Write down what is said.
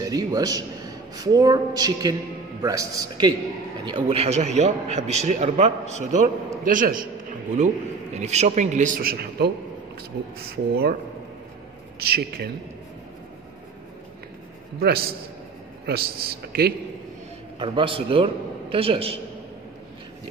واش؟ Four chicken breasts. Okay، يعني أول حاجة هي حاب يشري أربع صدور دجاج. نقولوا يعني في shopping list واش نحطوا؟ نكتبوا four chicken breasts. Okay، أربع صدور دجاج.